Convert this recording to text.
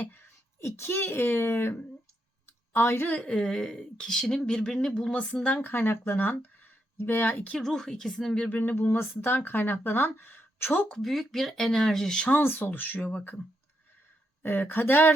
İki ayrı kişinin birbirini bulmasından kaynaklanan veya iki ruh ikisinin birbirini bulmasından kaynaklanan çok büyük bir enerji, şans oluşuyor bakın. Kader.